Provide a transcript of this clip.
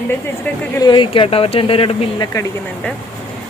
എന്റെ ചേച്ചിയുടെയൊക്കെ കിളി ഒഴിക്കാം കേട്ടോ. അവർ രണ്ടുപേരുടെ ബില്ലൊക്കെ അടിക്കുന്നുണ്ട്.